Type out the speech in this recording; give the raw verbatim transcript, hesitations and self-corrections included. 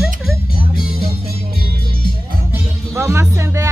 Vamos acender.